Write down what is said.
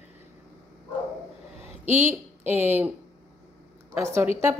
Y hasta ahorita.